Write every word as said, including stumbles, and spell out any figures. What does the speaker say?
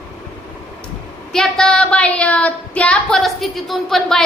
त्यात बाई, त्या परिस्थितीतून पण बाई.